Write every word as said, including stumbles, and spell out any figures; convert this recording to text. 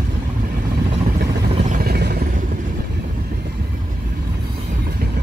(no speech)